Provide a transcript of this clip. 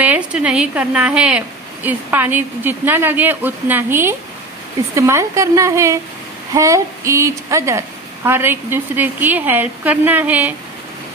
Waste नहीं करना है। इस पानी जितना लगे उतना ही इस्तेमाल करना है। Help each other, हर एक दूसरे की हेल्प करना है।